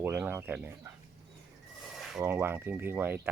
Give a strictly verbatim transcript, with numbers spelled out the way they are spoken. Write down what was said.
เลยนะครับแถวเนี้ย วางวางทิ้งทิ้งไว้